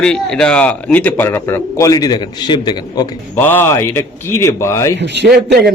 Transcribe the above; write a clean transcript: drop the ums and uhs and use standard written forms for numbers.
এটা নিতে পারেন আপনারা। কোয়ালিটি দেখেন, শেপ দেখেন। ওকে ভাই, এটা কি রে ভাই? শেপ দেখেন।